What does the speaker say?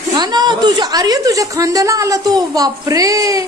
हा ना, तुझ्या आर्यन, तुझ्या खांद्याला आला तो. बापरे.